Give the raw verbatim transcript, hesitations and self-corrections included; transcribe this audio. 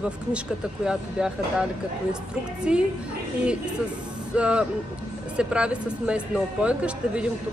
В книжката, която бяха дали като инструкции, и с, а, се прави с местна упойка. Ще видим тук.